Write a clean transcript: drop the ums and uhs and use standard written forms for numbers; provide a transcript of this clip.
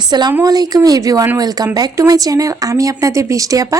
আসসালামু আলাইকুম everyone, welcome back to my channel. আমি আপনাদের বৃষ্টি আপা।